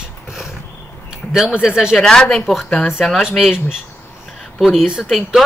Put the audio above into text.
Damos exagerada importância a nós mesmos. Por isso, tem